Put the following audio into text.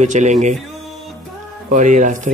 चलेंगे। और ये रास्ता।